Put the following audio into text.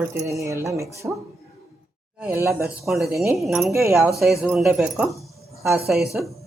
ಕೊಳ್ತಿದ್ದೀನಿ ಎಲ್ಲ ಮಿಕ್ಸು ಎಲ್ಲ ಬೆರೆಸ್ಕೊಂಡಿದ್ದೀನಿ. ನಮಗೆ ಯಾವ ಸೈಜ್ ಉಂಡೆ ಬೇಕೋ ಆ ಸೈಜು.